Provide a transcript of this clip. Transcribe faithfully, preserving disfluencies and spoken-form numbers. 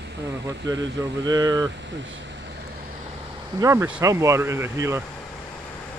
I don't know what that is over there. There's normally some water in the Gila.